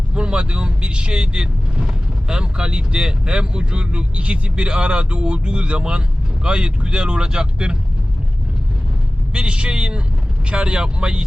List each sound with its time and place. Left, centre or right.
0.1 s speech: right
9.3 s speech: right